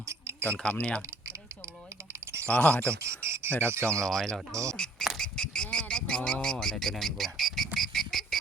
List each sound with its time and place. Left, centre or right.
0.1 s a sound: right
0.4 s speech: centre
2.5 s speech: centre
2.8 s speech: right
4.0 s speech: centre
4.5 s speech: right
5.1 s a sound: centre